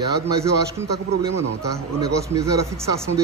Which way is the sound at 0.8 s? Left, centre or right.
Centre.